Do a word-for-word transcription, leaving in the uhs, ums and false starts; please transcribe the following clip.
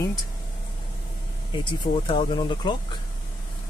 eighty-four thousand on the clock.